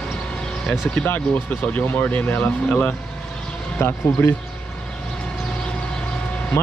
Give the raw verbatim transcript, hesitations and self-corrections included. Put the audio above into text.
Essa aqui dá gosto, pessoal, de arrumar ordem nela. Ela tá cobrir.